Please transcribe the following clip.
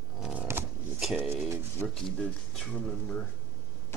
Okay, rookie to remember.